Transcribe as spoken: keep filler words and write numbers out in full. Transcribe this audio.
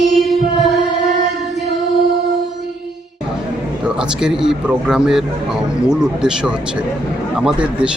তো আজকের এই প্রোগ্রামের আহ, মূল উদ্দেশ্য হচ্ছে আমাদের দেশে।